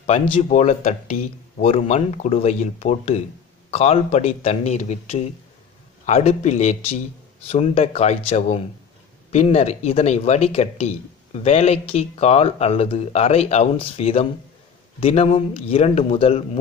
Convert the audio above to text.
பஞ்சு போல தட்டி ஒரு மண் குடுவையில் போட்டு கால்படி தண்ணீர் விட்டு அடுப்பில் ஏற்றி சுண்ட காய்ச்சவும். பின்னர் இதனை வடிகட்டி வேளைக்கு கால் அல்லது அரை அவுன்ஸ் வீதம் தினமும் 2 முதல்